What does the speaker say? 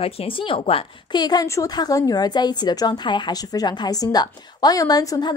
儿甜心有关。可以看出，他和女儿在一起的状态还是非常开心的。网友们从他的。